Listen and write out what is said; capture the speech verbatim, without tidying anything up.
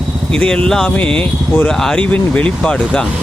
இது எல்லாமே ஒரு அறிவின் வெளிப்பாடு தான்.